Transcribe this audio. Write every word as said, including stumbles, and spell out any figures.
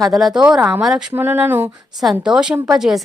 కథలతో రామలక్ష్మణులను సంతోషింపజేసెను.